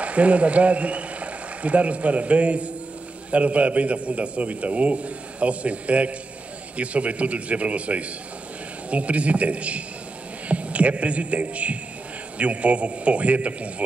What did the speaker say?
Fernando Haddad, te dar os parabéns à Fundação Itaú, ao Cenpec e, sobretudo, dizer para vocês, um presidente que é presidente de um povo porreta como